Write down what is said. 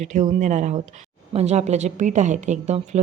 ठेवून देणार आहोत. म्हणजे आपलं जे पीठ आहे ते एकदम.